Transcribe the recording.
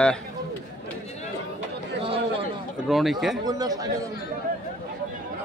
রনিকে।